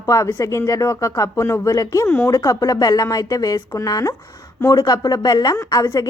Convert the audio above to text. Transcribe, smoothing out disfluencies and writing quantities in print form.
అవిసె గింజలు, 1 కప్పు నువ్వులకి 3 కప్పుల బెల్లం అయితే వేసుకున్నాను. 3 కప్పుల బెల్లం, అవిసె.